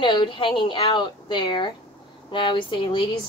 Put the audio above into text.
Node hanging out there. And I always say, ladies